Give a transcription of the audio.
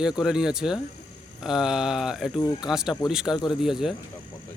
ইয়ে করে নিয়েছে, একটু কাঁচটা পরিষ্কার করে দিয়েছে।